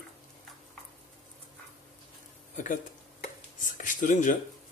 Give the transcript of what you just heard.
Fakat sıkıştırınca.